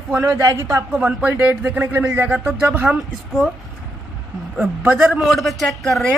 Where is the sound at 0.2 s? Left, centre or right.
Right.